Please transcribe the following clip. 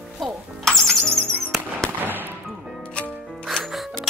Pull.